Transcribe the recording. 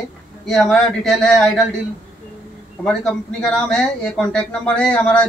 ये हमारा डिटेल है, आइडल डील हमारी कंपनी का नाम है, ये कॉन्टैक्ट नंबर है हमारा।